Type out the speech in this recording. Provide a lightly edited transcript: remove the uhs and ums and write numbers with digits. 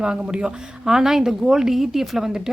வாங்க முடியும். ஆனால் இந்த கோல்டு ETFல வந்துட்டு